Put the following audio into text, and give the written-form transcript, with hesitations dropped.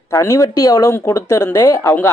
தனி வட்டி எவ்வளவும் கொடுத்துருந்தே அவங்க.